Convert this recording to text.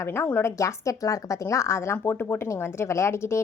அப்படின்னா உங்களோட கேஸ்கெட்லாம் இருக்குது பார்த்தீங்களா, அதெல்லாம் போட்டு போட்டு நீங்கள் வந்துட்டு விளையாடிக்கிட்டே.